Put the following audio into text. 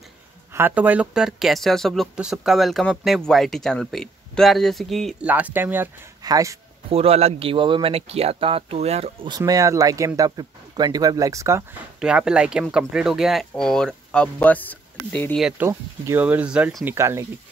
हाँ तो भाई लोग, तो यार कैसे हो सब लोग, तो सबका welcome अपने YT channel पे। तो यार जैसे कि लास्ट टाइम यार #4 वाला गिव अवे मैंने किया था, तो यार उसमें यार लाइक एम था 25 लाइक्स का, तो यहाँ पे like M complete हो गया है और अब बस देरी है तो give away result निकालने की।